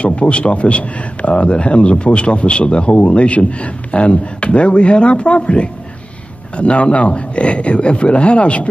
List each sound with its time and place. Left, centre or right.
0.0 s a man's voice: left